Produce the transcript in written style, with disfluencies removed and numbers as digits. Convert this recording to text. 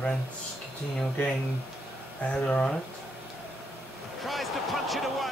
Rents continue getting a header on it. Tries to punch it away.